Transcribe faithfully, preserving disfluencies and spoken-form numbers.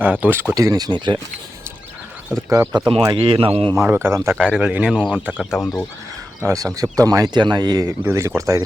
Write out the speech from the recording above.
ತೋರಿಸ್ಕೊಟ್ಟಿದ್ದೀನಿ ಸ್ನೇಹಿತರೆ. ಅದಕ್ಕೆ ಪ್ರಥಮವಾಗಿ ನಾವು ಮಾಡಬೇಕಾದಂಥ ಕಾರ್ಯಗಳು ಏನೇನು ಅಂತಕ್ಕಂಥ ಒಂದು ಆ, ಸಂಕ್ಷಿಪ್ತ ಮಾಹಿತಿಯನ್ನು ಈ ವಿಡಿಯೋದಲ್ಲಿ ಕೊಡ್ತಾ ಇದ್ದೀನಿ.